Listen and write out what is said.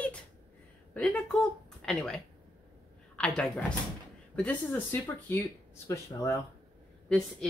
But isn't it cool? Anyway, I digress. But this is a super cute Squishmallow. This